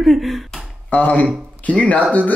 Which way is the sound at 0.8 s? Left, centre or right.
Left.